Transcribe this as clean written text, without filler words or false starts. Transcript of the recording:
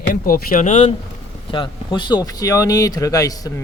앰프 옵션은 자, 보스 옵션이 들어가 있습니다.